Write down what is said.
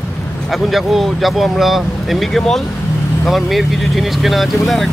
এখন যাবো আমরা এমবিকে মল, আমার মেয়ের কিছু জিনিস কেনা আছে বলে। আর।